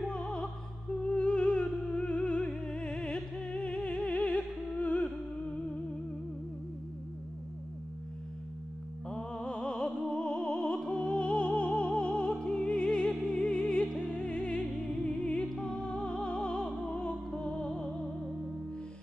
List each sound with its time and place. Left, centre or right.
0.0 s music: left
9.1 s music: centre